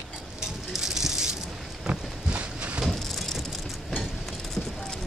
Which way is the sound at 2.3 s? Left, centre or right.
Right.